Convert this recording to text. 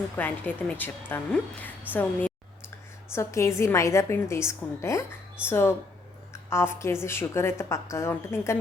Quantity అయితే మీకు చెప్తాను. సో కేజీ మైదా పిండి తీసుకుంటే so half KG sugar అయితే పక్కగా ఉంటుంది. ఇంకా.